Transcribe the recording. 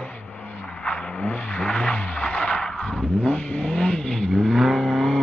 (no speech)